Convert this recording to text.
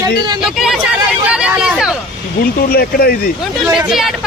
ఇక్కడే సార్, ఇంట్లోనే తీసాం. గుంటూరులో ఎక్కడ ఇది? గుంటూరు మిర్చి యార్డ్.